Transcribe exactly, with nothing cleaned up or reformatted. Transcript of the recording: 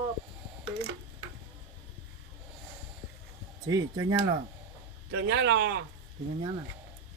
Chị cho nhá rồi. Cho nhá lo. Cho nhá là.